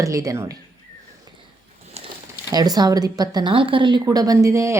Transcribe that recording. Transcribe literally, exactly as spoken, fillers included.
ಇದೆ ನೋಡಿ. ಎರಡು ಸಾವಿರದ ಇಪ್ಪತ್ತ ನಾಲ್ಕರಲ್ಲಿ ಕೂಡ ಬಂದಿದೆ.